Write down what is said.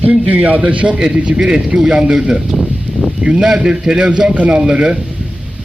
Tüm dünyada şok edici bir etki uyandırdı. Günlerdir televizyon kanalları.